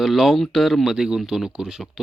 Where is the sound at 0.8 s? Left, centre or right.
Centre.